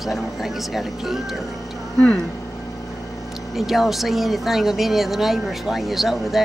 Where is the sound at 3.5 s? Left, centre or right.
Centre.